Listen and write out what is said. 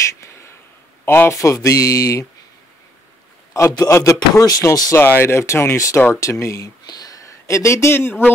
Off of the personal side of Tony Stark to me. They didn't really.